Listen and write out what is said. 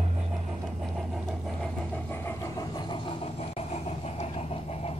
(no speech)